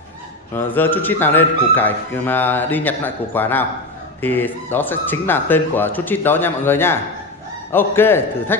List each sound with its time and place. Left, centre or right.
0.5 s speech: centre